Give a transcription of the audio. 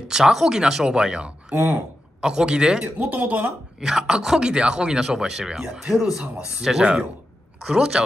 っちゃアコギな商売やん。うん。アコギで？もともとはな。いや、アコギでアコギな商売してるやん。いや、テルさんはすごいよ。黒ちゃう。